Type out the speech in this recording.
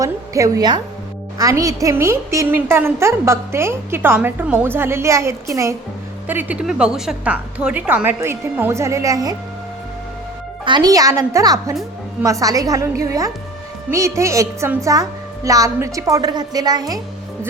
ठेवूया. आणि इथे मी 3 मिनिटानंतर बघते की टोमॅटो मऊ झालेले आहेत की नाही. तर इथे तुम्ही बघू शकता, थोडे टोमॅटो इथे मऊ झालेले आहेत. आणि यानंतर आपण मसाले घालून घेऊया. मी इथे 1 चमचा लाल मिरची पावडर घातलेला आहे.